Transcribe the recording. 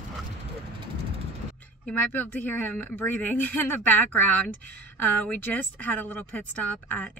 You might be able to hear him breathing in the background. We just had a little pit stop at